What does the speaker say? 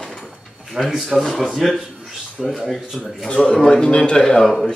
Solange nichts Krasses passiert, straight eigentlich zum Händler. Ja, immer ihnen hinterher.